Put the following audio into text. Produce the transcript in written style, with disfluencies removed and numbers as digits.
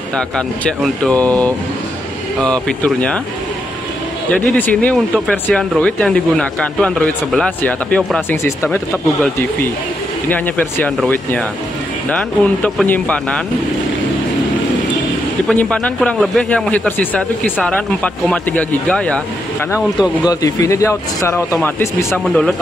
Kita akan cek untuk fiturnya. Jadi di sini untuk versi Android yang digunakan itu Android 11 ya, tapi operating sistemnya tetap Google TV. Ini hanya versi Androidnya. Dan untuk penyimpanan, di penyimpanan kurang lebih yang masih tersisa itu kisaran 4,3 giga ya. Karena untuk Google TV ini dia secara otomatis bisa mendownload.